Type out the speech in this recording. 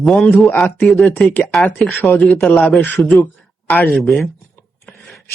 বন্ধু আত্মীয়দের থেকে আর্থিক সহযোগিতা লাভের সুযোগ আসবে।